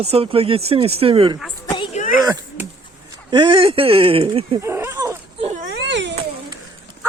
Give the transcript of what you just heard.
Hastalıkla geçsin istemiyorum. Hastayı görürsün.